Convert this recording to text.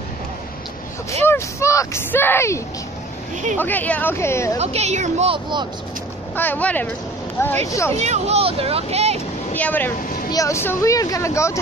For fuck's sake! Okay, yeah, okay. Okay, you're more vlogs. Alright, whatever. You're just a new vlogger, okay? Yeah, whatever. Yo, so we are gonna go to